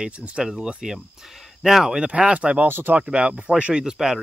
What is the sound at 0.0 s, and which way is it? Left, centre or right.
Speech, right.